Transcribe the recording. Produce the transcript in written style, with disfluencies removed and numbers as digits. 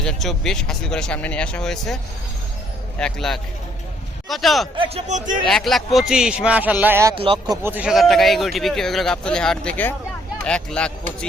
2024 হাসিল করে সামনে নিয়ে আসা হয়েছে। 1 লাখ কত? 1,25,000। মাশাআল্লাহ, 1,25,000 টাকা এই গরুটি বিক্রি হয়ে গেল গাবতলী হাট থেকে। 1,25,000।